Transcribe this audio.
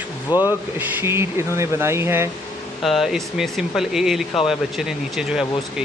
Work sheet इन्होंने बनाई है। इसमें सिंपल ए लिखा हुआ है बच्चे ने, नीचे जो है वो उसके।